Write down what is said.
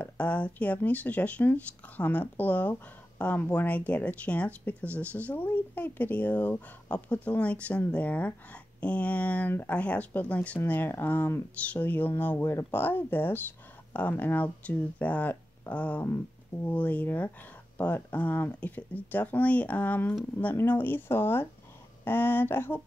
If you have any suggestions, comment below when I get a chance, because this is a late night video. I'll put the links in there, and I have put links in there so you'll know where to buy this, and I'll do that later. But if definitely let me know what you thought, and I hope.